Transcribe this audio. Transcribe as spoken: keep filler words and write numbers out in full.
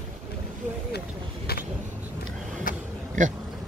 Yeah.